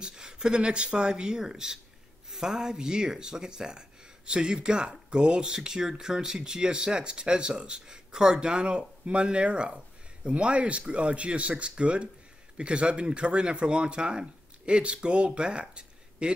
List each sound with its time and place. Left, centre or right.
0.0 s speech: centre